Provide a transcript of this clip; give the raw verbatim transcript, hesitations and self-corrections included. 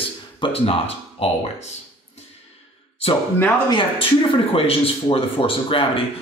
But not always. So now that we have two different equations for the force of gravity,